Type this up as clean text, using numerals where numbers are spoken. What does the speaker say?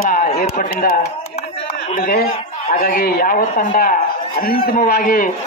ಏರ್ಪಟ್ಟಿಂದ ಕೂಡಿದೆ. ಹಾಗಾಗಿ ಯಾವ ತಂಡ ಅಂತಿಮವಾಗಿ.